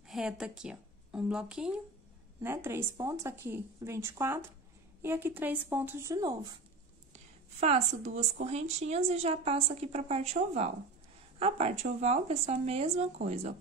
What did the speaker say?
Reta aqui, ó, um bloquinho, né? 3 pontos, aqui 24 e aqui 3 pontos de novo. Faço duas correntinhas e já passo aqui pra parte oval. A parte oval, pessoal, a mesma coisa, ó.